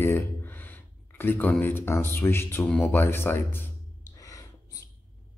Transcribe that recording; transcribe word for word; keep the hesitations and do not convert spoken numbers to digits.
Here, click on it and switch to mobile site.